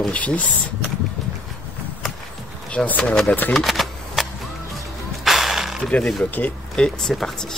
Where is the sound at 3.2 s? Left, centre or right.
Left.